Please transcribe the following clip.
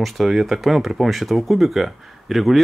Потому что, я так понял, при помощи этого кубика регулируется.